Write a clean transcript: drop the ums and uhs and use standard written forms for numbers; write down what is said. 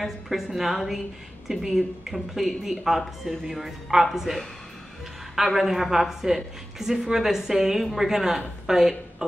Personality to be completely opposite of yours? Opposite. I'd rather have opposite, because if we're the same, we're gonna fight a